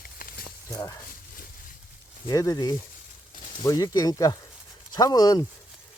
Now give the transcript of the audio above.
자, 얘들이 뭐 이렇게, 그러니까 참은.